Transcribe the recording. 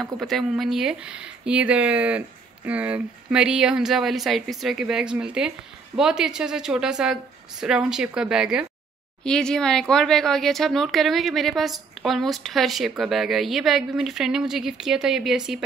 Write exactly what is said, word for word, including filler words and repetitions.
आपको पता है अमूमन ये ये इधर मरी या हुंजा वाली साइड पे इस तरह के बैग्स मिलते हैं। बहुत ही अच्छा सा छोटा सा राउंड शेप का बैग है। ये जी हमारा एक और बैग आ गया। अच्छा, आप नोट करोगे कि मेरे पास ऑलमोस्ट हर शेप का बैग है। ये बैग भी मेरी फ्रेंड ने मुझे गिफ्ट किया था, ये भी ऐसी।